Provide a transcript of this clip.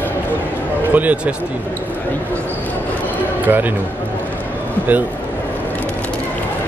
Prøv lige at teste din. Gør det nu. Æd.